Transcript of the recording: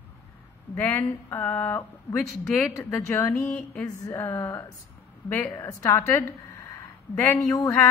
Then which date the journey is started. Then you have